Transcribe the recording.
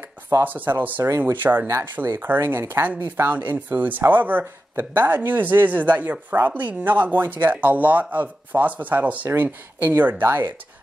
Phosphatidylserine, which are naturally occurring and can be found in foods. However, the bad news is that you're probably not going to get a lot of phosphatidylserine in your diet.